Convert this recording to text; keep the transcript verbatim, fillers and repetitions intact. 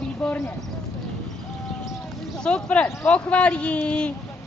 Výborně. Super, pochvalí.